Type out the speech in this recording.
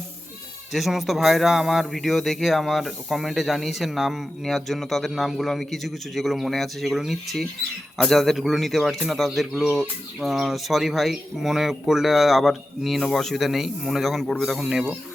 যে সমস্ত ভাইরা আমার ভিডিও দেখে আমার কমেন্টে জানিয়েছেন নাম নেওয়ার জন্য, তাদের নামগুলো আমি কিছু কিছু যেগুলো মনে আছে সেগুলো নিচ্ছি, আর যাদেরগুলো নিতে পারছি না তাদেরগুলো সরি ভাই, মনে পড়লে আবার নিয়ে নেবো, অসুবিধা নেই, মনে যখন পড়বে তখন নেব।